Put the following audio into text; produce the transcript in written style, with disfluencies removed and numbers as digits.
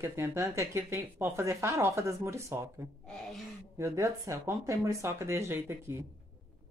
Tentando, que aqui tem, pode fazer farofa das muriçocas. É. Meu Deus do céu, como tem muriçoca de jeito aqui.